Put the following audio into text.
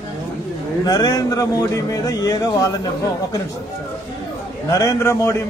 నరేంద్ర మోడీ మీద ఏగ వాళ్ళనివ్వం. ఒక్క నిమిషం. నరేంద్ర మోడీ.